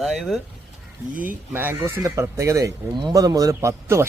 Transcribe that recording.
അതായത് ഈ മാംഗോസിന്റെ പ്രത്യേകതയെ 9 മുതൽ 10 വർഷം.